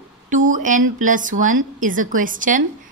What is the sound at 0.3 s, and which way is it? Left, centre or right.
A woman's voice, right.